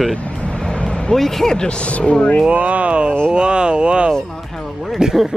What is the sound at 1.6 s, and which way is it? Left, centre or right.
Speech, left.